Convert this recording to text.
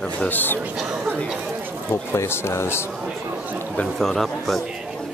Of this whole place has been filled up, but